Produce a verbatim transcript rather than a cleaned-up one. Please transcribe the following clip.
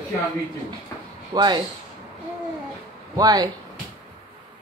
Can't beat you. Why? Why?